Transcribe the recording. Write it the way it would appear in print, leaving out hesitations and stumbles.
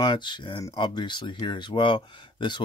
Much, and obviously here as well. This will